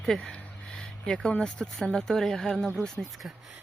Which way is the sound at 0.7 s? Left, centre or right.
Centre.